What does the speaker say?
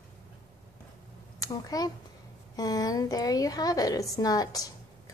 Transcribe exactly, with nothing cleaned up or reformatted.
Okay, and there you have it. It's not